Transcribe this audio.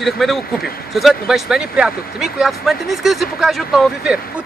Отидахме да го купим. Съответно беше с мен и приятелката ми, която в момента не иска да се покаже отново в ефир.